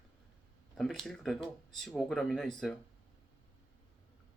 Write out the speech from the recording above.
단백질 그래도 15g이나 있어요.